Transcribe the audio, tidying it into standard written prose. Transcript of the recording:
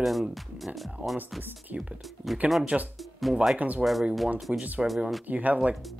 And honestly stupid. You cannot just move icons wherever you want, widgets wherever you want. You have like